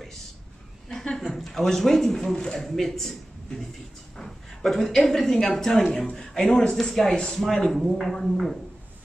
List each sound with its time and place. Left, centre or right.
1.1 s a man's voice: centre